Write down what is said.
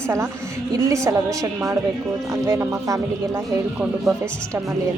ಸಲ ಇಲ್ಲಿ ಸೆಲೆಬ್ರೇಷನ್ ಮಾಡಬೇಕು ಅಂದರೆ ನಮ್ಮ ಫ್ಯಾಮಿಲಿಗೆಲ್ಲ ಹೇಳಿಕೊಂಡು ಬಫೆ ಸಿಸ್ಟಮಲ್ಲಿ.